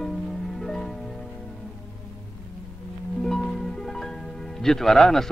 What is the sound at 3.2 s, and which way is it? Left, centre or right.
Speech, centre.